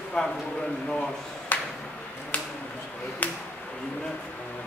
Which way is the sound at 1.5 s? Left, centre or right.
Left.